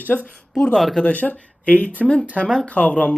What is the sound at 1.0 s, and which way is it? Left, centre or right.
Speech, left.